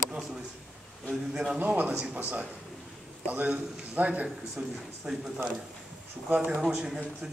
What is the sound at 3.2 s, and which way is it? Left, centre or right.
A man's voice, right.